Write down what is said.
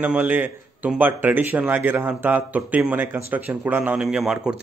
ನಮ್ಮಲ್ಲಿ ತುಂಬ ಟ್ರೆಡಿಷನ್ ಆಗಿರೋಂಥ ತೊಟ್ಟಿ ಮನೆ ಕನ್ಸ್ಟ್ರಕ್ಷನ್ ಕೂಡ ನಾವು ನಿಮಗೆ ಮಾಡ್ಕೊಡ್ತೀವಿ.